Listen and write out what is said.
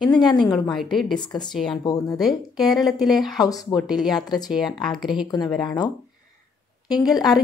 ഇന്ന് ഞാൻ നിങ്ങളുമായിട്ട് ഡിസ്കസ് ചെയ്യാൻ പോകുന്നത് കേരളത്തിലെ ഹൗസ് ബോട്ടിൽ യാത്ര ചെയ്യാൻ ആഗ്രഹിക്കുന്നവരാണോ എങ്കിൽ?